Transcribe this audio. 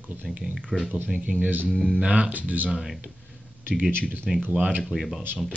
Thinking. Critical thinking is not designed to get you to think logically about something.